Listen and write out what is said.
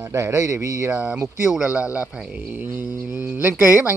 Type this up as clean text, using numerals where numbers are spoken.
Để ở đây để vì là mục tiêu là phải lên kế mà anh.